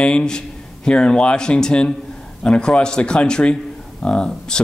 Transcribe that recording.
Here in Washington and across the country.